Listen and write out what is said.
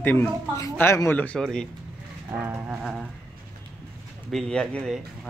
Team, ay, Mulo, sorry. Bilya gid eh.